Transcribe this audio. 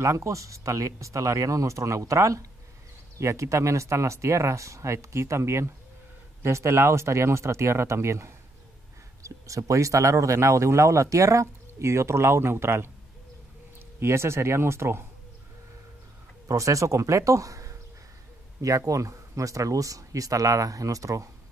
Blancos instalaríamos nuestro neutral. Y aquí también están las tierras. Aquí también, de este lado estaría nuestra tierra también. Se puede instalar ordenado, de un lado la tierra y de otro lado neutral. Y ese sería nuestro proceso completo, ya con nuestra luz instalada en nuestro